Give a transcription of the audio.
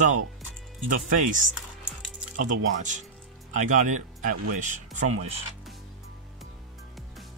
So, the face of the watch, I got it at Wish, from Wish.